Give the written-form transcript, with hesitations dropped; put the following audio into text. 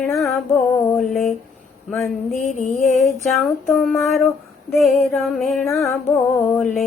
બોલે. મંદિરીએ જાઉં તો મારો દેર મેણા બોલે.